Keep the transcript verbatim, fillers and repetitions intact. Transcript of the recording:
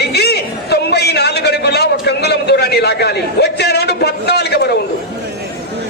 తొంభై నాలుగు అడుగుల ఒక అంగుళం దూరాన్ని లాగాలి. వచ్చే రౌండ్ పద్నాలుగవ రౌండ్.